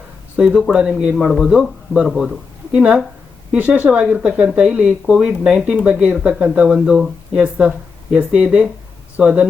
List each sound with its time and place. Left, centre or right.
0.3 s speech: centre
2.7 s speech: centre